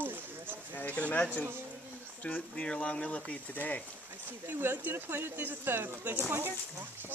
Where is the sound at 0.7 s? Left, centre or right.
Left.